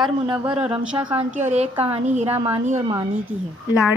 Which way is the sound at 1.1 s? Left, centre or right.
Right.